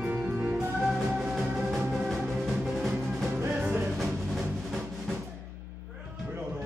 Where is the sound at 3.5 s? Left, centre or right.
Right.